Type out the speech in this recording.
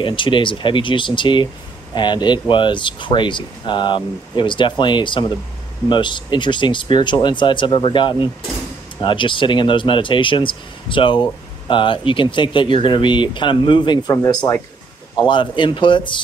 And 2 days of heavy juice and tea, and it was crazy. It was definitely some of the most interesting spiritual insights I've ever gotten, just sitting in those meditations. So you can think that you're going to be kind of moving from this, like a lot of inputs.